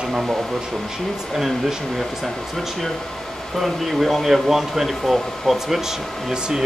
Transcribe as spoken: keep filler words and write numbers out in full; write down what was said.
Number of virtual machines, and in addition we have the central switch here. Currently we only have one twenty-four port switch. You see.